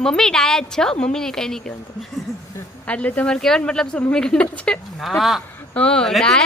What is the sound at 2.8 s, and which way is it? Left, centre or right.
Speech, centre.